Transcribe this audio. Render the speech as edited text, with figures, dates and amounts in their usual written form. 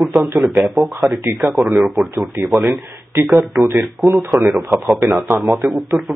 পূর্বাঞ্চলে ব্যাপক হারে টিকাকরণের উপর জোর দিয়ে বলেন, টিকার ডোজের কোন ধরনের অভাব হবে না। তাঁর মতে, উত্তর।